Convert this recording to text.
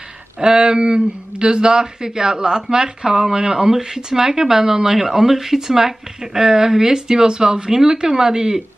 Dus dacht ik, ja, laat maar. Ik ga wel naar een andere fietsenmaker. Ik ben dan naar een andere fietsenmaker geweest. Die was wel vriendelijker, maar die...